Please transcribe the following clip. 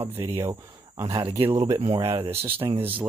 Video on how to get a little bit more out of this. This thing is